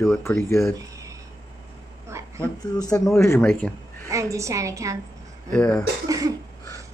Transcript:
Do it pretty good. What? What's that noise you're making? I'm just trying to count. Yeah.